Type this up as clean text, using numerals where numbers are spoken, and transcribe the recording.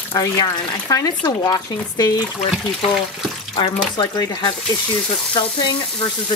our yarn. I find it's the washing stage where people are most likely to have issues with felting versus the